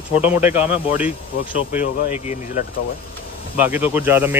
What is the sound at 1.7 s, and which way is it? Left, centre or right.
Speech, left.